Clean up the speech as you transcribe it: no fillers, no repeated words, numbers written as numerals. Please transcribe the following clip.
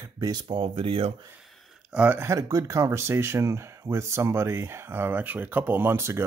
Baseball video. I had a good conversation with somebody actually a couple of months ago.